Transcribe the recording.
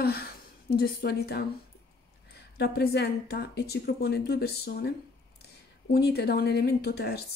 Gestualità rappresenta e ci propone due persone unite da un elemento terzo.